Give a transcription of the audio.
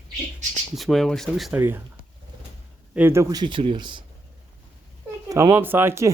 Uçmaya başlamışlar ya. Evde kuş uçuruyoruz. Tamam, sakin.